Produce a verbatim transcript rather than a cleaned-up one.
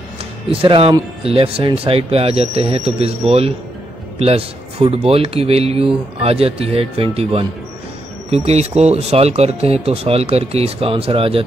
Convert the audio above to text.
इस तरह हम left hand side पे आ जाते हैं तो baseball plus football की वैल्यू आ जाती है इक्कीस, क्योंकि इसको सॉल्व करते हैं तो सॉल्व करके इसका आंसर आ जाता।